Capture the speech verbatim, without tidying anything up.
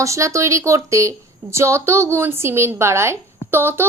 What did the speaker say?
মশলা তৈরি করতে যত গুণ সিমেন্ট বাড়ায়, তত।